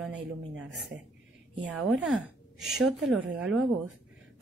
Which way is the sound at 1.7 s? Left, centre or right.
Centre.